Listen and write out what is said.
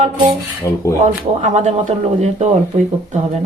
অল্প অল্প অল্প, আমাদের মতন লোক যেহেতু অল্পই করতে হবে না।